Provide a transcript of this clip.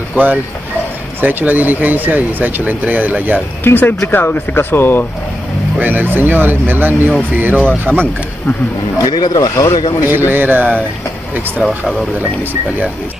El cual se ha hecho la diligencia y se ha hecho la entrega de la llave. ¿Quién se ha implicado en este caso? Bueno, el señor es Melanio Figueroa Jamanca. ¿Él era trabajador de acá del municipio? Él era ex trabajador de la municipalidad.